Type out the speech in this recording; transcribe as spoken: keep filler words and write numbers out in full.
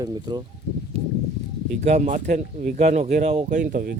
મિત્રો, વીઘા માથે વીઘાનો ઘેરાવો કહીને તો.